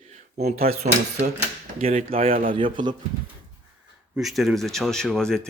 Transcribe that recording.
Montaj sonrası gerekli ayarlar yapılıp müşterimize çalışır vaziyette.